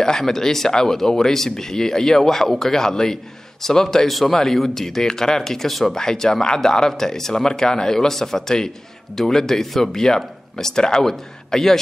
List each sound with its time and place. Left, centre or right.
0.0 s speech: centre
5.9 s speech: centre